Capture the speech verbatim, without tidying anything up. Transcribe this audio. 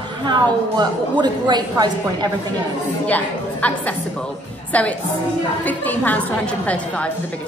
How, uh, what a great price point everything is. Yeah, accessible. So it's fifteen pounds to a hundred and thirty-five for the biggest.